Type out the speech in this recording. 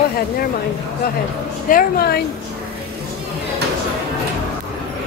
Go ahead. Never mind. Go ahead. Never mind.